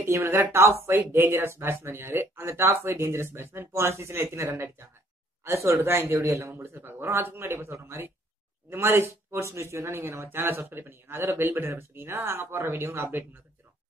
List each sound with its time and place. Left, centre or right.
0.2 s speech: right